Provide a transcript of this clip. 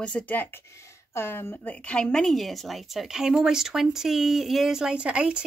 Was a deck that came many years later. It came almost 20 years later,